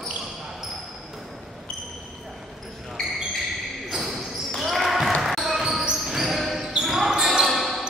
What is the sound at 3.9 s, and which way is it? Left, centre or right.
Basketball bounce, centre.